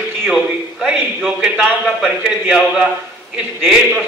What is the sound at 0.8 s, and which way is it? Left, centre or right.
A man's voice, centre.